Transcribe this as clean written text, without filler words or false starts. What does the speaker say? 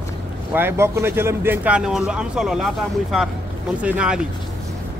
Waaye bokk na ci lam dénkaane woon lu am solo laataa muy faatu, moom Seydina Ali.